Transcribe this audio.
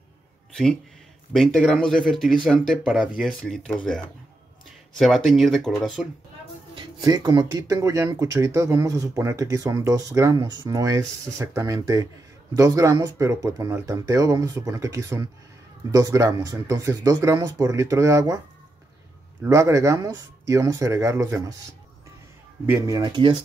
¿Sí? 20 gramos de fertilizante para 10 litros de agua. Se va a teñir de color azul. Sí, como aquí tengo ya mis cucharitas, vamos a suponer que aquí son 2 gramos. No es exactamente 2 gramos, pero pues bueno, al tanteo vamos a suponer que aquí son 2 gramos. Entonces 2 gramos por litro de agua. Lo agregamos y vamos a agregar los demás. Bien, miren, aquí ya